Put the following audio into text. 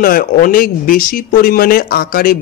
অনেক বেশি পরিমাণে আকারে।